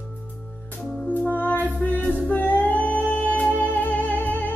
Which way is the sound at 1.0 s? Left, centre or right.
Left.